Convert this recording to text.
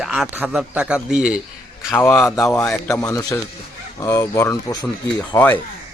8,000 টাকা দিয়ে খাওয়া দাওয়া একটা মানুষের ভরণ পোষণ কি হয়?